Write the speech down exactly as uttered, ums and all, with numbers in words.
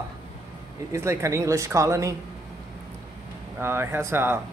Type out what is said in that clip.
It's like an English colony. Uh, it has a